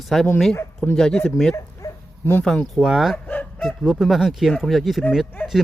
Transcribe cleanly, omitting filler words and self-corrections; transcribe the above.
ซ้ายมุมนี้ความยาว 20 เมตร มุมฝั่งขวาติดรั้วเพื่อนบ้านข้างเคียงความยาว 20 เมตรที่